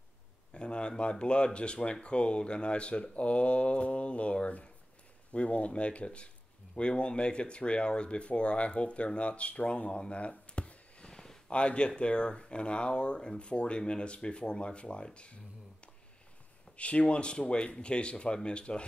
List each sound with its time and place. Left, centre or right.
0.6 s speech: left
9.8 s a sound: left
11.4 s speech: left
16.7 s speech: left